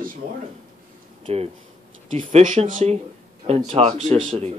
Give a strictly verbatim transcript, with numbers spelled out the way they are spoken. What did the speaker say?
This morning. Dude. Deficiency and toxicity.